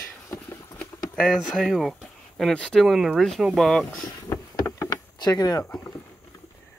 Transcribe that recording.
As hell. And it's still in the original box. Check it out.